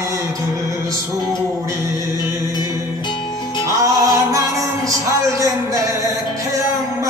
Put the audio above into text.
들 소리. 아, 나는 살겠네. 태양만.